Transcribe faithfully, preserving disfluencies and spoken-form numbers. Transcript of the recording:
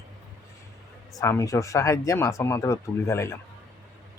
চামিচের সাহায্যে মাছের মাথা তুলি ফেলাইলাম।